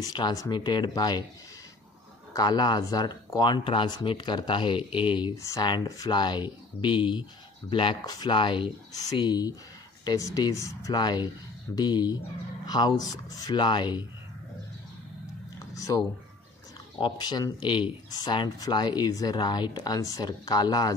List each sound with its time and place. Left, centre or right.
0.0 s speech: centre
2.3 s speech: centre
15.7 s a sound: centre
17.0 s speech: centre